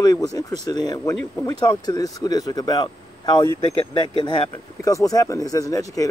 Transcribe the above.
Was interested in when we talked to the school district about how that can happen, because what's happening is, as an educator,